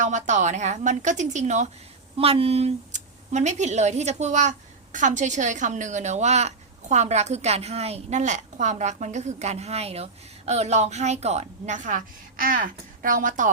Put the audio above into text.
เรามาต่อนะคะ มันก็จริงๆเนาะมันไม่ผิดเลยที่จะพูดว่าคำเชยๆคำหนึ่งอะเนอะว่าความรักคือการให้นั่นแหละ ความรักมันก็คือการให้เนอะเออลองให้ก่อนนะคะ เรามาต่อ